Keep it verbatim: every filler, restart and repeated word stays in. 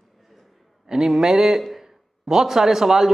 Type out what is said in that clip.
यानी मेरे बहुत सारे सवाल।